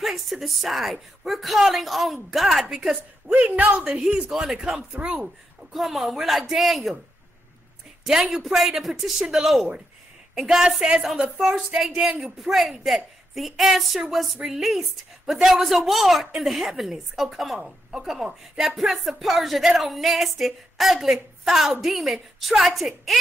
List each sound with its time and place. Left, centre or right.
0.0 s speech: centre
3.3 s speech: right
4.2 s speech: centre
8.0 s speech: centre